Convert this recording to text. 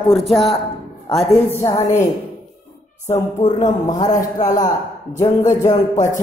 पुरच्या आदिलशहाने संपूर्ण महाराष्ट्राला जंग जंग.